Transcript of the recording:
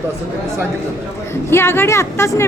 असं त्यांनी सांगितलेलं आहे. ही आघाडी आत्ताच.